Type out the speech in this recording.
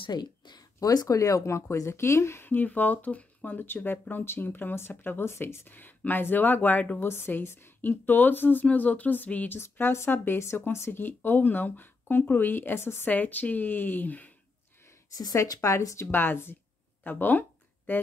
Aí. Vou escolher alguma coisa aqui e volto quando tiver prontinho pra mostrar pra vocês. Mas eu aguardo vocês em todos os meus outros vídeos pra saber se eu consegui ou não concluir esses sete pares de base, tá bom? Até.